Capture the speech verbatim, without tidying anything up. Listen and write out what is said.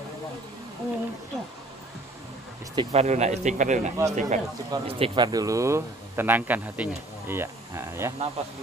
Istighfar dulu nak, istighfar dulu nak, istighfar. Istighfar dulu, tenangkan hatinya. Iya, nah, ya.